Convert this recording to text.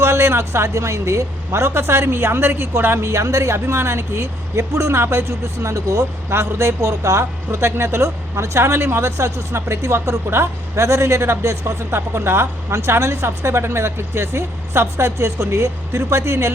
వల్లే నాకు సాధ్యమైంది. మరొకసారి మీ అందరికీ కూడా మీ అందరి అభిమానానికి ఎప్పుడూ నాపై చూపిస్తున్నందుకు నా హృదయపూర్వక కృతజ్ఞతలు. మన ఛానల్ని మొదటిసారి చూస్తున్న ప్రతి ఒక్కరూ కూడా weather related updates కోసం తప్పకుండా మన ఛానల్ని సబ్స్క్రైబ్ బటన్ మీద క్లిక్ చేసి సబ్స్క్రైబ్ చేసుకోండి. తిరుపతి, నెల్లూరు.